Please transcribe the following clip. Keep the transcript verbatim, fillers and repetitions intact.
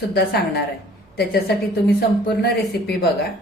सुद्धा सांगणार आहे. त्याच्यासाठी तुम्ही संपूर्ण रेसिपी बघा.